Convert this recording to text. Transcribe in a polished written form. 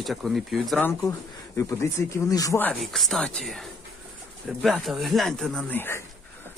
Як вони п'ють зранку. І подивіться, які вони жваві, кстати. Ребята, ви гляньте на них.